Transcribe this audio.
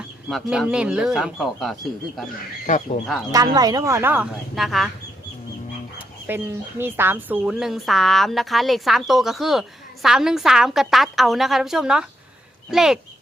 มัก เน้นๆเลย 39ก็ซื้อคือกัน ครับผม กันไหวเนาะพ่อเนาะนะคะ อืม เป็นมี 3013 นะคะ เลข3ตัวก็คือ 313กระตัดเอานะคะท่านผู้ชมเนาะเลข